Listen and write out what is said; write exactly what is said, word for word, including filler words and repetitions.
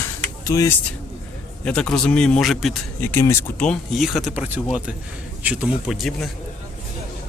Тобто, я так розумію, може під якимось кутом їхати працювати чи тому подібне.